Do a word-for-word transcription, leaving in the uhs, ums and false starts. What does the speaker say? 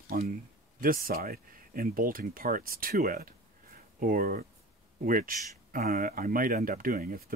on this side and bolting parts to it, or which uh, I might end up doing if the